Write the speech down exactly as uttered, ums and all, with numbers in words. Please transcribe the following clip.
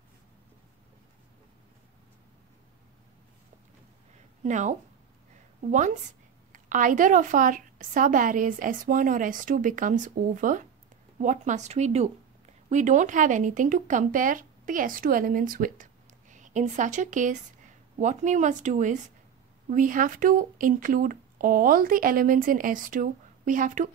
Now, once either of our subarrays S one or S two becomes over, what must we do? We don't have anything to compare the S two elements with. In such a case, what we must do is we have to include all the elements in S two. We have to